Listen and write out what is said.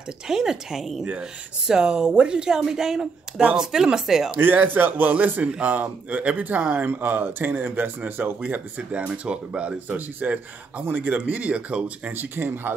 Tana Tayne. Yes. So what did you tell me, Dana? That I was feeling myself. Yes. Well, listen, every time Tana invests in herself, we have to sit down and talk about it. So she said, I want to get a media coach, and she came highly